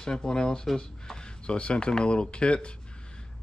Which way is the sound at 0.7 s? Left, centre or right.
Centre.